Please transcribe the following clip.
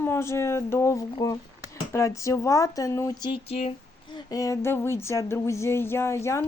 Може довго працювати, ну тільки дивіться, друзі, я.